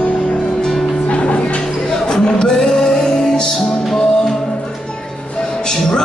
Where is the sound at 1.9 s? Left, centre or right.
Left.